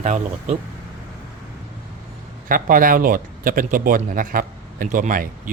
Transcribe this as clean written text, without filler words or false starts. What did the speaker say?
ดาวน์โหลดปุ๊บ ครับพอดาวน์โหลดจะเป็นตัวบนนะครับ เป็นตัวใหม่